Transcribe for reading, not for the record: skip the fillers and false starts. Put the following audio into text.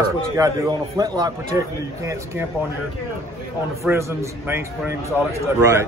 That's what you got to do on a flintlock particularly. You can't skimp on the frizzen, mainsprings, all that stuff. Right.